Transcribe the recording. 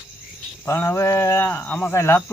પણ હવે આમાં કાંઈ લાગતું.